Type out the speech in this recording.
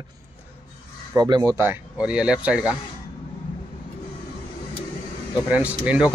Problem होता है। और ये लेफ्ट साइड का। तो फ्रेंड्स विंडो।